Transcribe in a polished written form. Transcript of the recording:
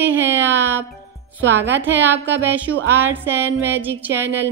हैं आप? स्वागत है आपका Vaishu arts and magic channel।